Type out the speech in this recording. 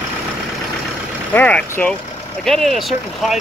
All right, so I got it at a certain height.